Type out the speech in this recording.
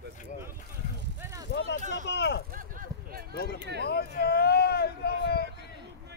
Zobacz, zobacz! Dobra. Ojej, dawaj!